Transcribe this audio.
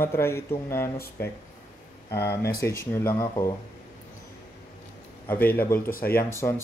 Try itong Nanospec, message nyo lang ako. Available to sa Yangson